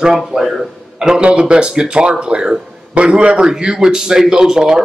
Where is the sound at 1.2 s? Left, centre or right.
Right.